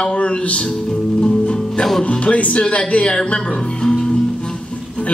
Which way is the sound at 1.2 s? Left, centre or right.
Left.